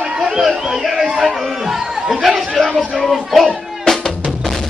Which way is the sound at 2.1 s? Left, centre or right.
Centre.